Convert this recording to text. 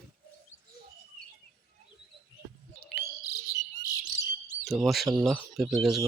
তো মাশাআল্লাহ পেঁপে গাছগুলো।